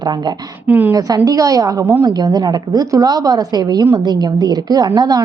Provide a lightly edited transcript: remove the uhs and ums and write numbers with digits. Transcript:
பண்ணுறாங்க. சண்டிகா யாகமும் இங்கே வந்து நடக்குது. துலாபார சேவையும் வந்து இங்கே வந்து இருக்குது. அன்னதானம்.